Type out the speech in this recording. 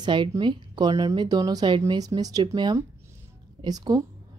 Side में, corner में, दोनों साइड में इसमें स्ट्रिप में हम इसको।